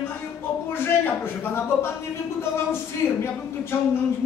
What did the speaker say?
Mają obłożenia, proszę pana, bo pan nie wybudował firm. Ja bym tu ciągnąć.